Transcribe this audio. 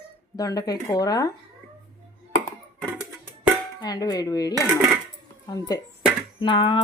దొండకాయ కూర అండ్ వేడి వేడి అన్నం, అంతే. నా.